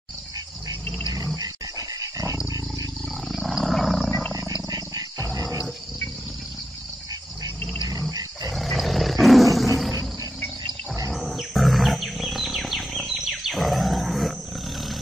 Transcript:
(no speech)